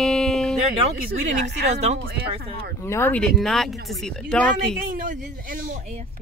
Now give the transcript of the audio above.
They're donkeys. We didn't even see those donkeys the first time. No, we did not get to see the donkeys. Not make any noise. It's animal ASMR.